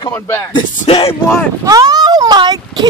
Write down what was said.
Coming back. The same one! Oh my!